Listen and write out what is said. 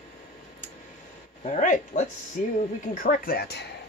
Alright, let's see if we can correct that.